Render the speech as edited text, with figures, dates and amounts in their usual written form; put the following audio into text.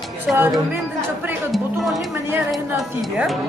Që në momentin që preket butoni, menjëherë hin në thirrje.